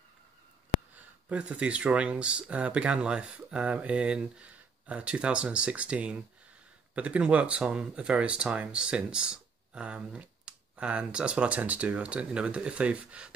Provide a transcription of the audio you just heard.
Both of these drawings began life in 2016, but they've been worked on at various times since. And that's what I tend to do. I don't, you know, if they've